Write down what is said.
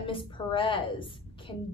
Miss Perez can